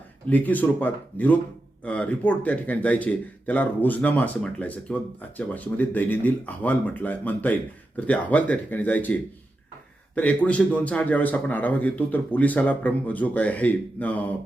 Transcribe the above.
लेखी स्वरूपात निरोप, रिपोर्ट त्या ठिकाणी जायचे. त्याला रोजनामा असं म्हटलायचं किंवा आजच्या भाषेमध्ये दैनंदिन अहवाल म्हणता येईल. तर ते अहवाल त्या ठिकाणी जायचे. तर 1902चा हा ज्यावेळेस आपण आढावा घेतो, तर पोलिसाला जो काय आहे.